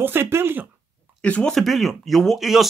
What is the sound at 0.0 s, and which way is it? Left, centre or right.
Speech, right.